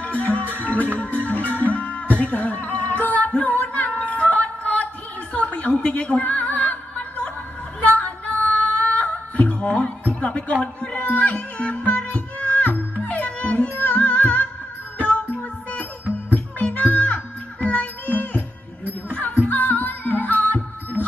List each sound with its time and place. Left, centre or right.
0.0 s music: left
7.8 s female singing: left
10.6 s a sound: left
11.0 s music: left
16.3 s music: left